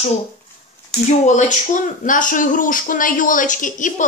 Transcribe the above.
Елочку, нашу игрушку на елочке и